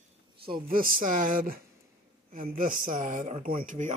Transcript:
So this side and this side are going to be